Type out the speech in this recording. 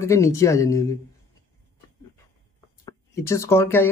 करके नीचे आ जानी होगी। नीचे स्क्रॉल क्या।